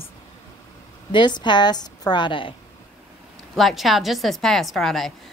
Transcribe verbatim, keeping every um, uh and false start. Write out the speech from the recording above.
This past Friday. Like, child, just this past Friday.